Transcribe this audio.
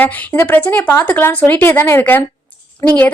இந்த பிரச்சனையை பாத்துக்கலாம்னு சொல்லிட்டே தானே இருக்கேன். நீங்க.